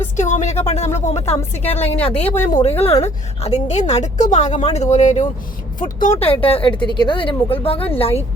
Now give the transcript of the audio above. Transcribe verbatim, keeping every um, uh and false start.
Tourist ഹോമിലൊക്കെ പണ്ട് നമ്മൾ പോകുമ്പോൾ താമസിക്കാറില്ല എങ്ങനെ, അതേപോലെ മുറികളാണ്. അതിന്റെ നടുക്ക് ഭാഗമാണ് ഇതുപോലെ ഒരു ഫുഡ് കോർട്ടായിട്ട് എടുത്തിരിക്കുന്നത്. അതിന്റെ മുകൾ ഭാഗം ലൈറ്റ്.